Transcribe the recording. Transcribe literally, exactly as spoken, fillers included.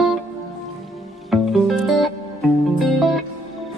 (no speech)